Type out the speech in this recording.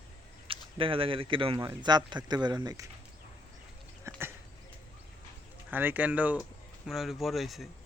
দেখা যাক এটা কিরকম হয়, জাত থাকতে পারে অনেক। আর এই ক্যানটাও মোটামুটি বড় হয়েছে।